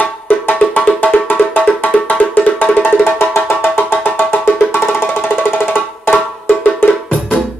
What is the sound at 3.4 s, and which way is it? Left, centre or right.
Music, left.